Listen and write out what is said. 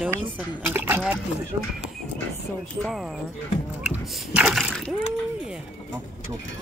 Those and crappie so far. Oh yeah.